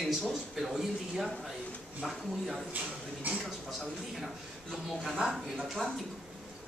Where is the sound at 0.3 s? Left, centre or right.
Centre.